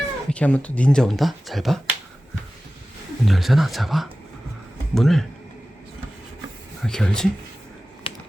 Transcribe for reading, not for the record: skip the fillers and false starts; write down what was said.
이렇게 하면 또 닌자 온다. 잘 봐. 문 열잖아. 잘 봐. 문을 이렇게 열지?